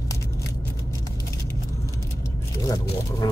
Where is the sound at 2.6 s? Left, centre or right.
Centre.